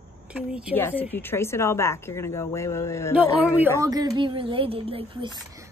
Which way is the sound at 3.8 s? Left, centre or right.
Centre.